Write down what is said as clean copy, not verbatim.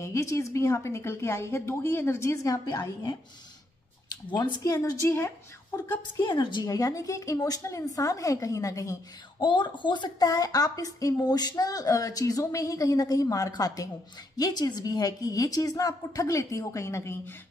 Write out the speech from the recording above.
ये चीज भी यहाँ पे निकल के आई है। दो ही एनर्जीज यहाँ पे आई हैं, वॉन्ड्स की एनर्जी है और कप्स की एनर्जी है, यानी कि एक इमोशनल इंसान है कहीं ना कहीं, और हो सकता है आप इस इमोशनल चीजों में ही कहीं ना कहीं मार खाते हो। ये चीज भी है कि ये चीज ना आपको ठग लेती हो कहीं ना कहीं।